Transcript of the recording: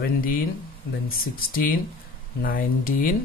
17, then 16, 19.